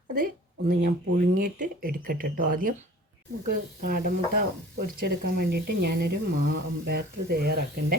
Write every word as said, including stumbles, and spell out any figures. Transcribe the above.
അത് ഒന്ന് ഞാൻ പുഴുങ്ങിയിട്ട് എടുക്കട്ടെ കേട്ടോ. ആദ്യം നമുക്ക് കാടമുട്ട പൊരിച്ചെടുക്കാൻ വേണ്ടിയിട്ട് ഞാനൊരു മാ ബാറ്റർ തയ്യാറാക്കണ്ടേ.